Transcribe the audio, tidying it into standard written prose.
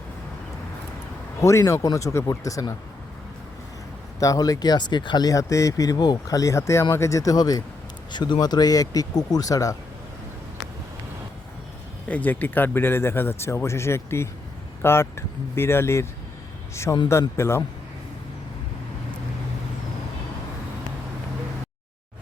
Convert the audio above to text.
হরিণও কোনো চোখে পড়তেছে না। তাহলে কি আজকে খালি হাতে ফিরবো? খালি হাতে আমাকে যেতে হবে, শুধুমাত্র এই একটি কুকুর ছাড়া। এই যে একটি কাঠ বিড়ালি দেখা যাচ্ছে। অবশেষে একটি কাঠ বিড়ালির সন্ধান পেলাম।